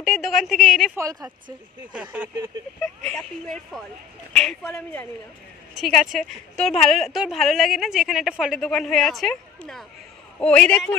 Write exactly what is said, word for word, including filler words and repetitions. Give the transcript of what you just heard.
দোকান থেকে এনে ফল খাচ্ছে। এটা পিমের ফল, কোন ফল আমি জানি না। ঠিক আছে, তোর ভালো তোর ভালো লাগে না যে এখানে একটা ফলের দোকান হয়ে আছে? না। ও এই দেখুন।